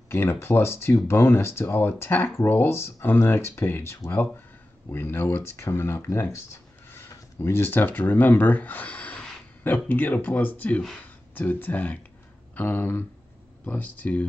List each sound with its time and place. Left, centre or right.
0.1 s speech: left